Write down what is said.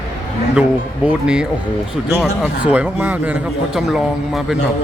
ดูบูธนี้ โอ้โห สุดยอดอ่ะสวยมาก ๆ เลยนะครับเขาจำลองมาเป็นแบบ